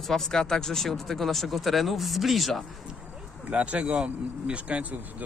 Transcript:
Wrocławska także się do tego naszego terenu zbliża. Dlaczego mieszkańców